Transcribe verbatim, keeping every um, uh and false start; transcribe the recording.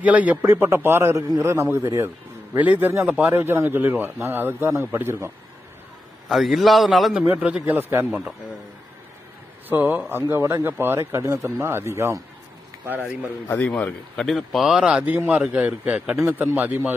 கீழே எப்படிப்பட்ட பாறை இருக்குங்கிறது நமக்கு தெரியாது. வெளியே தெரிஞ்சு அந்த பாறையை வச்சு நாங்கள் சொல்லிடுவோம். நாங்கள் அதுக்கு தான் நாங்கள் படிச்சிருக்கோம். அது இல்லாதனால இந்த மீட்டர் வச்சு கீழே ஸ்கேன் பண்ணுறோம். ஸோ அங்கே விட இங்கே பாறை கடினத்தன்மை அதிகம், பாறை அதிகமாக இருக்கு. அதிகமாக இருக்குது. கடின பாறை அதிகமாக இருக்க இருக்க கடினத்தன்மை அதிகமாக.